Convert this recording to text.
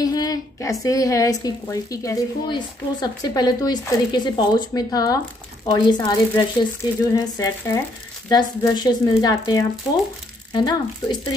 हैं कैसे है, इसकी क्वालिटी कैसे। देखो इसको सबसे पहले तो इस तरीके से पाउच में था और ये सारे ब्रशेस के जो है सेट है, 10 ब्रशेस मिल जाते हैं आपको, है ना। तो इस तरीके।